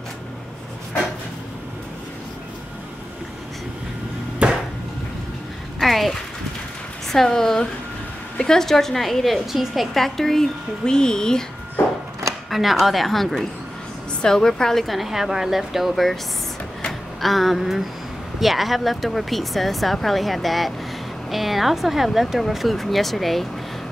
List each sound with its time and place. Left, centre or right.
4.4 s chop: right
5.8 s a sound: centre
7.1 s a woman's voice: centre
12.4 s speech: centre
17.2 s speech: centre